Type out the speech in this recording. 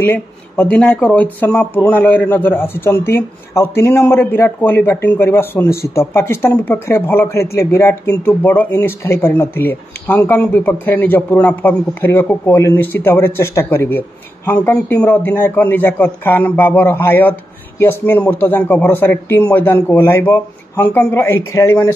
ଅଧିନାୟକ ରୋହିତ ଶର୍ମା ପୁରୁଣା ଲୟରେ ନଜର ଆସିଛନ୍ତି। ଆଉ 3 ନମ୍ବରରେ ବିରାଟ କୋହଲି ବ୍ୟାଟିଂ କରିବା ସୁନିଶ୍ଚିତ। ପାକିସ୍ତାନ ବିପକ୍ଷରେ ଭଲ ଖେଳିଥିଲେ ବିରାଟ, କିନ୍ତୁ ବଡ଼ ଇନିଂସ ଖେଳିପାରିନଥିଲେ। ହଂକଂ ବିପକ୍ଷରେ ନିଜ ପୁରୁଣା ଫର୍ମକୁ ଫେରିବାକୁ କୋହଲି ନିଶ୍ଚିତ ଭାବରେ ଚେଷ୍ଟା କରିବେ। ହଂକଂ ଟିମ୍ର ଅଧିନାୟକ ନିଜାକତ ଖାନ, ବାବର ହାୟତ, ୟସ୍ମିନ ମୁର୍ତଜାଙ୍କ ଭରସାରେ ଟିମ୍ ମଇଦାନକୁ ଓହ୍ଲାଇବ। ହଂକଂର ଏହି ଖେଳାଳିମାନେ।